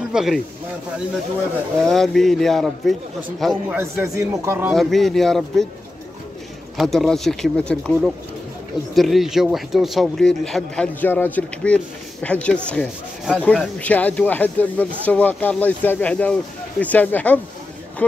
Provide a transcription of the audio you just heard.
المغرب. الله يرفع علينا الوباء. امين يا ربي. باش نبقاو معززين مكرمين. امين يا ربي. هذا الراجل كما تنقولوا الدري جا وحده وصوب ليه اللحم بحال جا راجل كبير بحال جا صغير. كل مشى عند واحد من السواقة الله يسامحنا ويسامحهم.